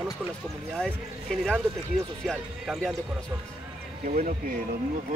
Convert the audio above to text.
Con las comunidades, generando tejido social, cambiando corazones. Qué bueno que los mismos